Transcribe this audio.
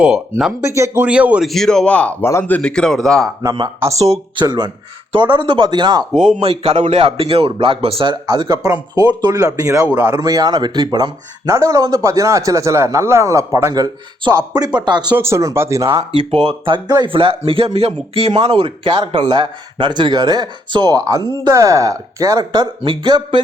நம்பிக்கைக்குரிய ஒரு ஹீரோவாக வளர்ந்து நிற்கிறவர் தான் நம்ம அசோக் செல்வன். தொடர்ந்து பார்த்தீங்கன்னா ஓ my கடவுளே அப்படிங்கிற ஒரு பிளாக் பஸ்டர், அதுக்கப்புறம் போர் தொழில் அப்படிங்கிற ஒரு அருமையான வெற்றி படம், நடுவில் வந்து பார்த்தீங்கன்னா சில சில நல்ல நல்ல படங்கள். ஸோ அப்படிப்பட்ட அசோக் செல்வன் பார்த்தீங்கன்னா இப்போது தக் லைஃப்பில் மிக மிக முக்கியமான ஒரு கேரக்டரில் நடிச்சிருக்காரு. ஸோ அந்த கேரக்டர் மிகப்பெரிய